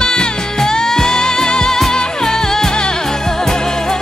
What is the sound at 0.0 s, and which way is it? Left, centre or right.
Music, left.